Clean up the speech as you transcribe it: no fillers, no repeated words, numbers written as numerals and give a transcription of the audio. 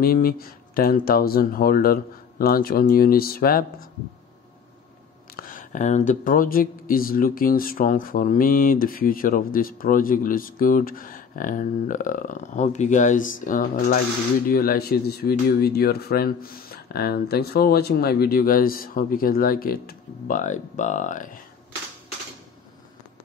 Meme 10,000 holder, launch on Uniswap, and the project is looking strong for me. The future of this project looks good, and hope you guys like the video, like, share this video with your friend, and thanks for watching my video guys. Hope you guys like it. Bye bye.